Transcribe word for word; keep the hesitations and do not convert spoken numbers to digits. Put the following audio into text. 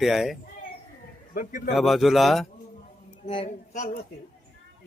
आहे. या बाजूला.